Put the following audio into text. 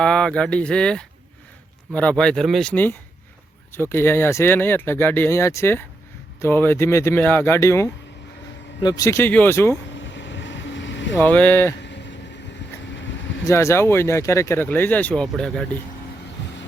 આ ગાડી છે મારા ભાઈ ધર્મેશની, જો કે એ અહીંયા છે નહીં, એટલે ગાડી અહીંયા જ છે. તો હવે ધીમે ધીમે આ ગાડી હું મતલબ શીખી ગયો છું. હવે જ્યાં જવું હોય ત્યાં ક્યારેક ક્યારેક લઈ જઈશું આપણે આ ગાડી.